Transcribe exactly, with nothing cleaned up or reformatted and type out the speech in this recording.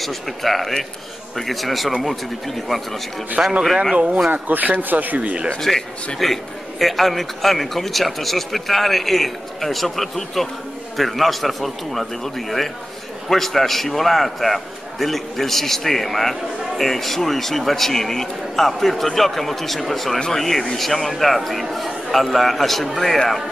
Sospettare, perché ce ne sono molti di più di quanto non si credesse prima. Stanno Creando una coscienza civile. Sì, sì, sì. E hanno, hanno incominciato a sospettare e eh, soprattutto, per nostra fortuna devo dire, questa scivolata del, del sistema eh, sui, sui vaccini ha aperto gli occhi a moltissime persone. Noi ieri siamo andati all'assemblea.